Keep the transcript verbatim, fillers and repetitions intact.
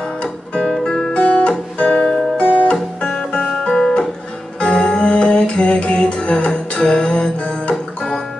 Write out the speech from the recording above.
내게 기대되는 건.